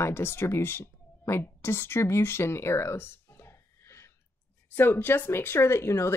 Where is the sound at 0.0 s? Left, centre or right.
Left.